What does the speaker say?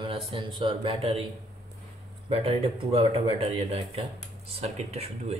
Sensor, ব্যাটারিটা পুরো একটা ব্যাটারি, এটা একটা সার্কিটটা শুধু।